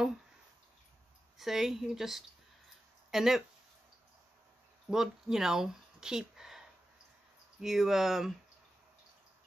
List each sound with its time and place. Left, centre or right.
1.4 s speech: centre
4.8 s speech: centre
7.6 s speech: centre